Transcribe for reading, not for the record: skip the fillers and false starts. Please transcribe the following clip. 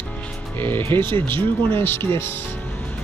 平成15年式です。